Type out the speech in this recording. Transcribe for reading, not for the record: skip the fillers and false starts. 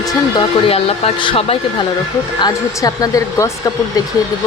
আছেন? দোয়া করি আল্লাহ পাক সবাইকে ভালো রাখুক। আজ হচ্ছে আপনাদের গস কাপড় দেখিয়ে দিব।